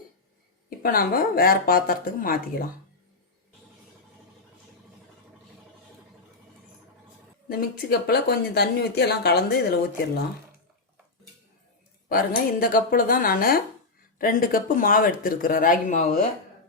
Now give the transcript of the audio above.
இப்போ நம்ம வேறு பாத்திரத்துக்கு மாற்றிக்கலாம். இந்த மிக்சி கப்பில் கொஞ்சம் தண்ணி ஊற்றி எல்லாம் கலந்து இதில் ஊற்றிடலாம். பாருங்கள், இந்த கப்பில் தான் நான் 2 கப்பு மாவு எடுத்துருக்கிறேன், ராகி மாவு.